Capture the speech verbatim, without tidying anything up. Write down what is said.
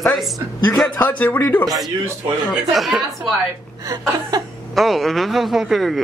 Hey, you can't touch it. What are you doing? I use toilet paper. It's an ass wipe. Oh, is this a fucking...